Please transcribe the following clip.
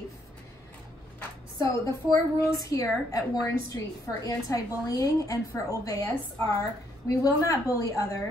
So the four rules here at Warren Street for anti-bullying and for Olweus are: we will not bully others.